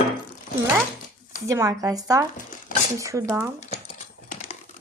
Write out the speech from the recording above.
Bunları çizeceğim arkadaşlar. Şimdi şuradan.